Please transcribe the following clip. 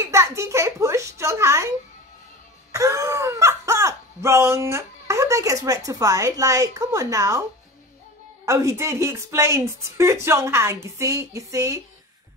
That DK pushed Jeonghan? Wrong. I hope that gets rectified. Like, come on now. Oh, he did. He explained to Jeonghan. You see? You see?